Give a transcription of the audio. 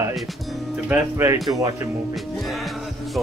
It's the best way to watch a movie.